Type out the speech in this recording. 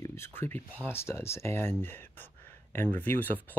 Creepypastas and reviews of